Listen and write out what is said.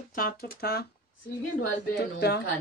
Tan, tout tan. Si l gen dwa al benyen nan yon.